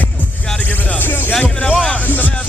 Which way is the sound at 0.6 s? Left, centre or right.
Left.